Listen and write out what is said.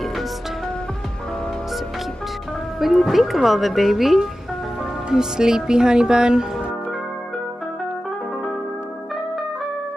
Used. So cute. What do you think of all of it, baby? You sleepy honey bun?